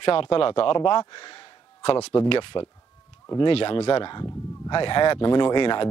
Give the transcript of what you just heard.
شهر 3 4 خلص بتقفل وبنيجي على المزارع. هاي حياتنا من وعينا.